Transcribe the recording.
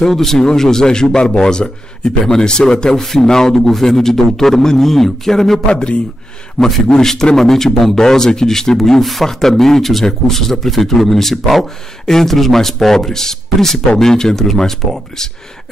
Do senhor José Gil Barbosa e permaneceu até o final do governo de Doutor Maninho, que era meu padrinho, uma figura extremamente bondosa e que distribuiu fartamente os recursos da Prefeitura Municipal entre os mais pobres, principalmente entre os mais pobres.